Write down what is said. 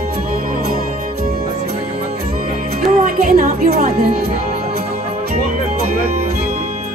You're right getting up, you're right then.